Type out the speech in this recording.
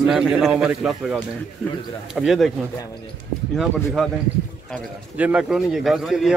Ma'am जो ना हमारी क्लास लगा दें। अब ये देखें, यहाँ पर दिखा दें, ये मैक्रोनी ये गर्ल्स के लिए।